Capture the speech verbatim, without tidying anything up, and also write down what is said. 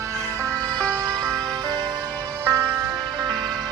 (no speech)